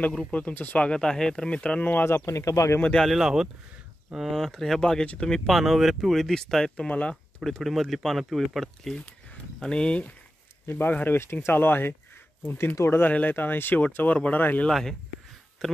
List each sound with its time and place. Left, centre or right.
0.3 s speech: left
1.8 s speech: left
2.0 s speech: left
3.0 s speech: centre
4.5 s speech: centre
5.5 s speech: centre
6.9 s speech: left
7.3 s speech: centre
9.6 s speech: centre
10.7 s speech: left
13.1 s speech: left
14.7 s speech: centre